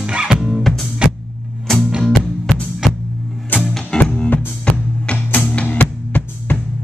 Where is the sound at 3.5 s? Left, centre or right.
Left.